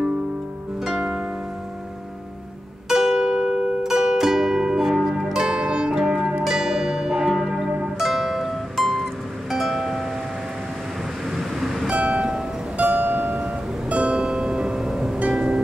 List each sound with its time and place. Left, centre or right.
2.9 s zither: centre
6.4 s music: centre
11.2 s vehicle: centre
11.9 s music: right
13.3 s music: right; by 15.1 s centre
15.1 s music: right